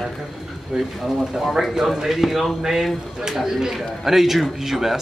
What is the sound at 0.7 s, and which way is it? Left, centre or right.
Speech, centre.